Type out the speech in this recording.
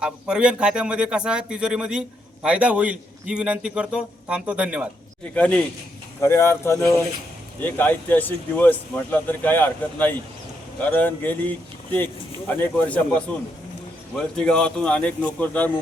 परिवहन खात्यामध्ये कसा तिजोरीमध्ये फायदा होईल ही विनंती करतो, थांबतो, धन्यवाद. ठिकाणी खऱ्या अर्थानं एक ऐतिहासिक दिवस म्हटला तरी काही हरकत नाही, कारण गेली कित्येक अनेक वर्षापासून वळती गावातून अनेक नोकरदार.